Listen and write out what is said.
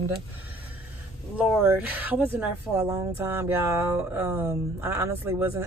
Lord, I was in there for a long time, y'all. I honestly wasn't.